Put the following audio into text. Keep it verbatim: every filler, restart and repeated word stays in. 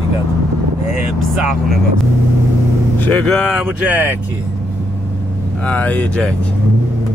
Ligado? É bizarro o negócio. Chegamos, Jack. Aí, Jack.